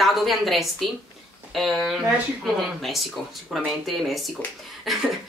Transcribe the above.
Dove andresti? Messico. Messico, sicuramente Messico.